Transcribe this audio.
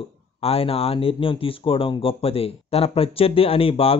ఆయన ఆ నిర్ణయం తీసుకోవడం గొప్పదే. తన ప్రత్యర్థి అని.